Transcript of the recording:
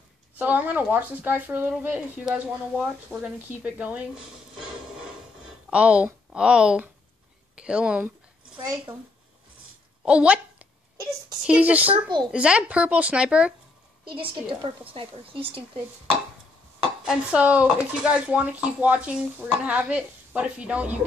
So I'm going to watch this guy for a little bit. If you guys want to watch, we're going to keep it going. Oh, oh. Kill him. Break him. Oh, what? He just skipped a purple. Is that a purple sniper? He just skipped a purple sniper. He's stupid. And so, if you guys want to keep watching, we're going to have it. But if you don't, you